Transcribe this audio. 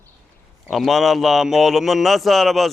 Aman Allah'ım, oğlumun nasıl arabası?